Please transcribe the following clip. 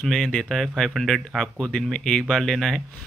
में देता है 500 आपको दिन में एक बार लेना है।